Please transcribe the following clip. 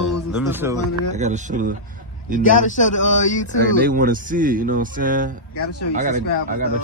Let me show. I gotta show the. You know, gotta show the YouTube. They want to see it. You know what I'm saying? Gotta show your subscribers. I gotta.